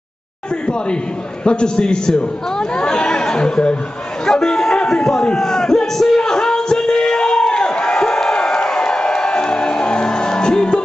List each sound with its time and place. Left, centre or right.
1.4 s a man's voice: left
4.3 s chatter: centre
5.4 s music: centre